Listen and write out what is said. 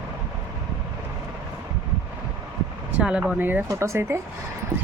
చాలా బాగున్నాయి కదా ఫొటోస్ అయితే.